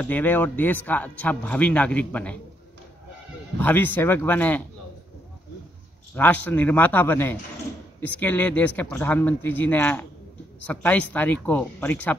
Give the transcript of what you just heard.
देवे और देश का अच्छा भावी नागरिक बने, भावी सेवक बने, राष्ट्र निर्माता बने। इसके लिए देश के प्रधानमंत्री जी ने 27 तारीख को परीक्षा।